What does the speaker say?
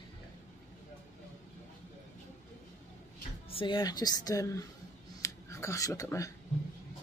So yeah, just, oh gosh, look at my